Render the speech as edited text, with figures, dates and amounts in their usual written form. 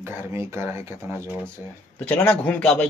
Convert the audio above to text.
गर्मी कर है कितना जोर से। तो चलो ना घूम के आवे।